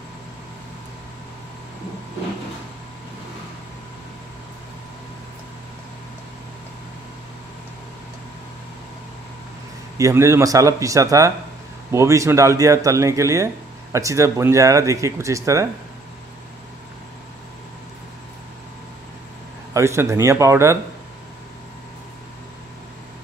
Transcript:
ये हमने जो मसाला पीसा था वो भी इसमें डाल दिया तलने के लिए। अच्छी तरह भुन जाएगा, देखिए कुछ इस तरह। अब इसमें धनिया पाउडर,